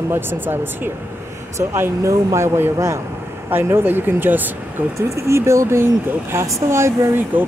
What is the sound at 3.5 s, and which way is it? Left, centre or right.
Speech, right.